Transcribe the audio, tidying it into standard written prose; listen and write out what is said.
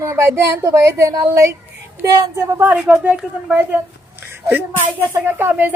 ভাই দেন তো ভাই, দেন আল্লাহ দেন, যে বাড়ি ঘর দেখতেছেন ভাই দেন। এই যে মাই গেছে গা কামে।